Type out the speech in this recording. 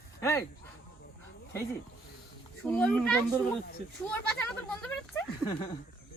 এই খেয়েছি। গন্ধ বেরোচ্ছে। শুয়োর পাচার মতন গন্ধ বেরোচ্ছে।